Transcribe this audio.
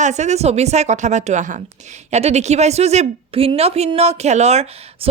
আছে যে ছবি চাই কথা পাতো আহা। ইয়াতে দেখি পাইছোঁ যে ভিন্ন ভিন্ন খেলৰ।